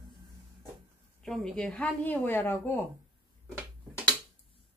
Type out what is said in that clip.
좀 이게 한희호야라고.